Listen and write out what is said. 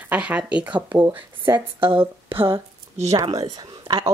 I have a couple sets of pajamas. I